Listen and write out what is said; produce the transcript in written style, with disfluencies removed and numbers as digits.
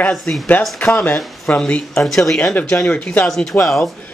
Has the best comment from until the end of January 2012.